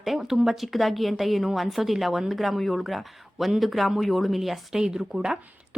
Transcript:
ತುಂಬ ಚಿಕ್ಕದಾಗಿ ಅಂತ ಏನು ಅನಿಸೋದಿಲ್ಲ. 1 ಗ್ರಾಮು 7 1 ಗ್ರಾಮು 7 ಮಿಲಿ ಅಷ್ಟೇ ಇದ್ದರೂ ಕೂಡ.